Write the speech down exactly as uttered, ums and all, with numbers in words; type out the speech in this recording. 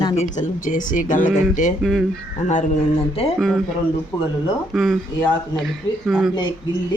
జలుబు చేసి గల్లగట్టి మరి ఏంటంటే ఒక రెండు ఉప్పు గల్లులు ఈ ఆకు నలిపి అట్లే గిల్లి.